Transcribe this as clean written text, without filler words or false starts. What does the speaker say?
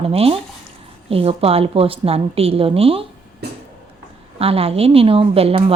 ఇగో పాలు పోస్తున్నాను టీలోని. అలాగే నేను బెల్లం.